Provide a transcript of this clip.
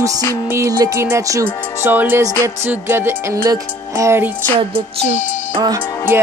See me looking at you, so let's get together and look at each other too. Yeah.